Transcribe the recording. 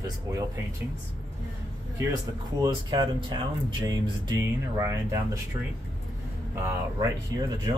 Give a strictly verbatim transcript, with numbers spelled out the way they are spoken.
His oil paintings. Here's the coolest cat in town, James Dean, riding down the street. Uh, right here, the